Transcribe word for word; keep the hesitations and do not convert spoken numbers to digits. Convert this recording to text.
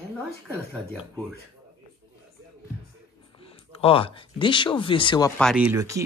É lógico que ela está de acordo. Ó, deixa eu ver seu aparelho aqui.